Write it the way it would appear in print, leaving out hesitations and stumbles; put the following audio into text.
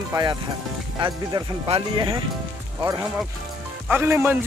पाया था, आज भी दर्शन पा लिए हैं। और हम अब अगले मंजिल।